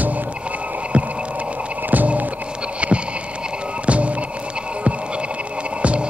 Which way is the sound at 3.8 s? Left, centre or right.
Right.